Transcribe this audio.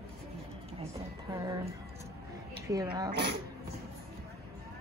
I got her syrup.